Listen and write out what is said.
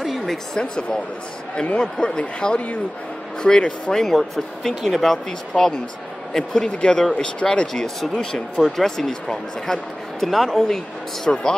Do you make sense of all this? And more importantly, how do you create a framework for thinking about these problems and putting together a strategy, a solution for addressing these problems, and how to not only survive